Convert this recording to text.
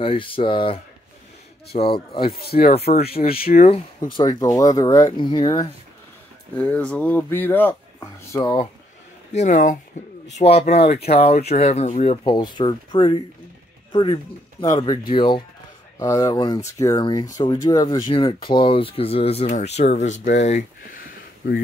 Nice. So I see our first issue. Looks like the leatherette in here is a little beat up. So, you know, swapping out a couch or having it reupholstered, pretty, not a big deal. That wouldn't scare me. So we do have this unit closed because it is in our service bay. We